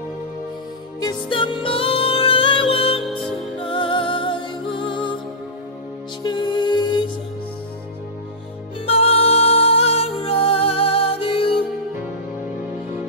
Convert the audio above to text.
It's the more I want to know you, Jesus. More of you.